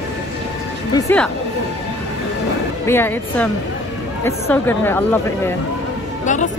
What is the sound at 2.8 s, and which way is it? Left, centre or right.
Speech, centre.